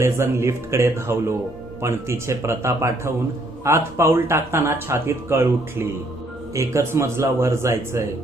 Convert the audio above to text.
जण लिफ्टकडे धावलो, पण तिचे प्रताप आठवून आत पाऊल टाकताना छातीत कळ उठली. एकच मजला वर जायचंय.